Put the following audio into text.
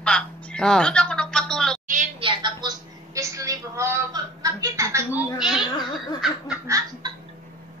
Ba? Oh. Doon ako nagpatulog niya. Tapos, sleep hall. Nakita na Google.